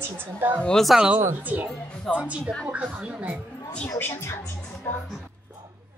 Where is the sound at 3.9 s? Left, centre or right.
Left.